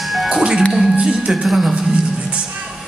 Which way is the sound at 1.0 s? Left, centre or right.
Centre.